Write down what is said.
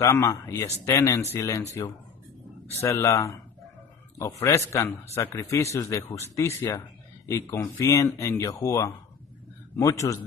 Cama y estén en silencio. Selah. Ofrezcan sacrificios de justicia y confíen en Yahuwah. Muchos.